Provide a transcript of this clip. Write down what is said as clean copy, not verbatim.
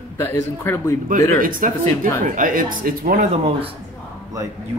That is incredibly bitter. It's definitely different. It's one of the most like